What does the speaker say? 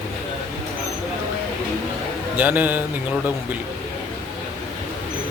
ഞാൻ നിങ്ങളുടെ മുമ്പിൽ.